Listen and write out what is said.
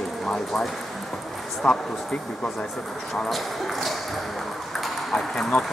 My wife stopped to speak because I said, shut up. I cannot.